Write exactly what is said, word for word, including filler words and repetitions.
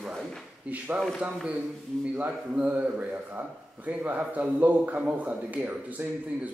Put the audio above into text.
Right. השווה אותם במילת לרעך, וכן ואהבת לו כמוך, the גר. The same thing as.